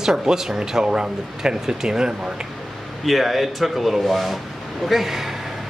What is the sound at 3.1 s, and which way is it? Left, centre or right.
Speech, centre.